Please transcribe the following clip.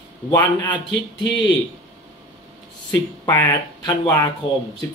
วันอาทิตย์ที่ 18 ธันวาคม